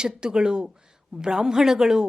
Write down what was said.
ಉಪನಿಷತ್ತುಗಳು, ಬ್ರಾಹ್ಮಣಗಳು.